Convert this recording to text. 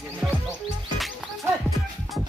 Hey!